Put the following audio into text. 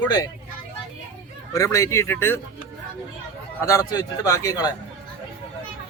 കൂടെ ഒരു പ്ലേറ്റ് ഇട്ടിട്ട് അതടച്ച് വെച്ചിട്ട് ബാക്കി കളയാം.